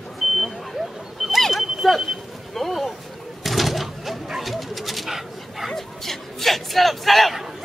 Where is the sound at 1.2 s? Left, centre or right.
Centre.